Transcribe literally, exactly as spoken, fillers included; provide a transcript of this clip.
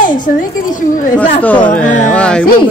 Sono che dici esatto. Pastore, vai, sì.